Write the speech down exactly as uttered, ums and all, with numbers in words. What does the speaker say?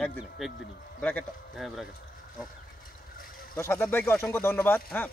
একদিনে? একদিনই। ব্র্যাকেটটা? হ্যাঁ, ব্র্যাকেট। ওকে, তো সাজ্জাদ ভাইকে অসংখ্য ধন্যবাদ। হ্যাঁ।